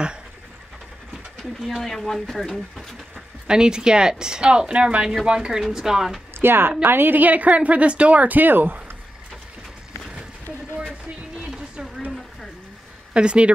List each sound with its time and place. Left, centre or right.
1.4 s speech: centre
3.4 s speech: centre
6.3 s a woman's voice: right
7.2 s speech: right
8.4 s speech: right
11.3 s a sound: right
13.1 s speech: right